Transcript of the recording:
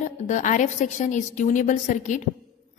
The RF section is tunable circuit.